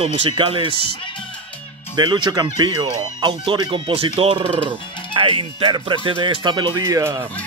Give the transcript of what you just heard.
Musicales de Lucho Campillo, autor y compositor e intérprete de esta melodía.